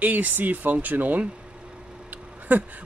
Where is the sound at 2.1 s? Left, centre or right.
Right.